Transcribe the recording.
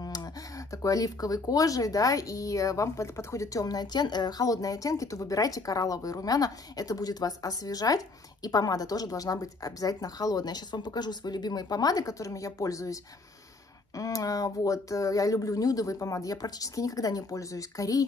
такой оливковой кожей, да, и вам подходят темные оттенки, холодные оттенки, то выбирайте коралловые румяна, это будет вас освежать, и помада тоже должна быть обязательно холодная. Я сейчас вам покажу свои любимые помады, которыми я пользуюсь. Вот, я люблю нюдовые помады, я практически никогда не пользуюсь.